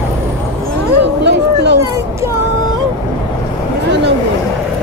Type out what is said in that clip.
Close, close. This one no good.